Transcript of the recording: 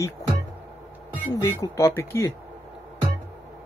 Um veículo top aqui.